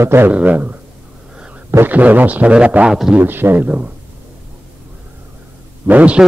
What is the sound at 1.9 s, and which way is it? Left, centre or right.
A man's voice, right.